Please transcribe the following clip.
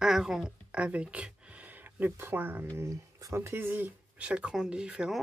Un rang avec le point fantaisie, chaque rang différent.